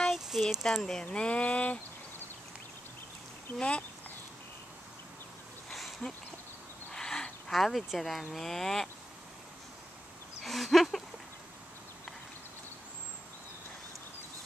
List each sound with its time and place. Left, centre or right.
0.1 s a sound: centre
1.0 s speech: centre
3.5 s speech: left
6.0 s speech: left
6.9 s a sound: centre
7.5 s speech: centre
10.4 s speech: centre